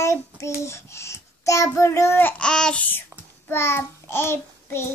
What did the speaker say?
B W S Y A B.